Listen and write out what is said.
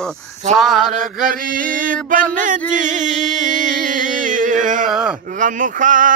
سار غريبن جي. غمخوار.